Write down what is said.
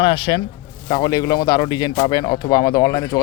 আসেন তাহলে এগুলোর মধ্যে আরও ডিজাইন পাবেন, অথবা আমাদের অনলাইনে।